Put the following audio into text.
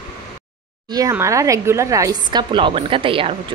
ये हमारा regular rice का पुलाव बनकर तैयार हो चुका।